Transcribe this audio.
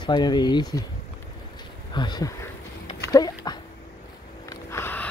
Finally easy. Oh, shit. Hey.